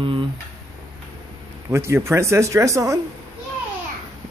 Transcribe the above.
With your princess dress on? Yeah.